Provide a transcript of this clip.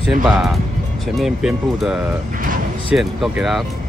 先把前面边部的线都给它。